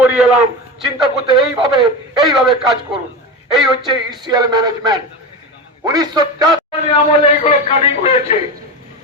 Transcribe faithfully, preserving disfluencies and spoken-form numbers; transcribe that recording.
করিয়ে এলাম। চিন্তা করতে এইভাবে এইভাবে কাজ করুন। এই হচ্ছে ইসিএল ম্যানেজমেন্ট। উনিশশো আমলে এইগুলো কাটিং হয়েছে।